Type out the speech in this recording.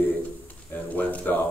And went down.